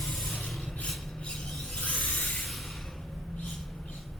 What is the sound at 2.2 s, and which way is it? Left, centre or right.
Spray, centre.